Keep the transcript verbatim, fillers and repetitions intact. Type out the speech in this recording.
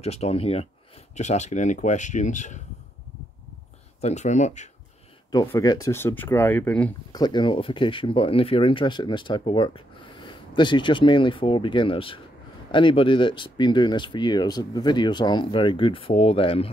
Just on here, just asking any questions. Thanks very much. Don't forget to subscribe and click the notification button if you're interested in this type of work. This is just mainly for beginners. Anybody that's been doing this for years, the videos aren't very good for them.